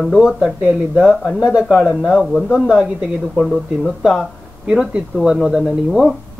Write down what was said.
ತಟ್ಟೆಯಲ್ಲಿದ್ದ ಅನ್ನದ ಕಾಳನ್ನ ಒಂದೊಂದಾಗಿ ತೆಗೆದುಕೊಂಡು ತಿನ್ನುತ್ತಾ ಇರುತ್ತಿತ್ತು ಅನ್ನೋದನ್ನು ನೀವು.